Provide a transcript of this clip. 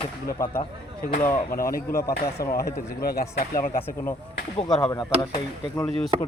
গুলো পাতা, সেগুলো মানে অনেকগুলো পাতা আছে আমার অহেতুক, যেগুলো গাছ রাখলে আমার গাছে কোনো উপকার হবে না, তারা সেই টেকনোলজি ইউজ।